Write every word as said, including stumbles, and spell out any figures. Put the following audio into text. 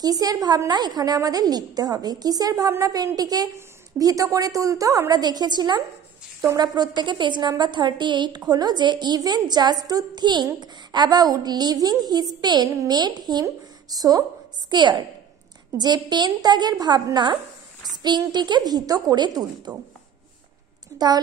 কিসের ভাবনা এখানে আমাদের লিখতে হবে। কিসের ভাবনা পেনটিকে ভীত করে তুলতো? আমরা দেখেছিলাম, তোমরা প্রত্যেকে page number thirty eight খোলো, যে even just to think about leaving his pen made him so scared, যে পেন ত্যাগের ভাবনা স্প্রিংটিকে ভীত করে তুলতো। তাহলে।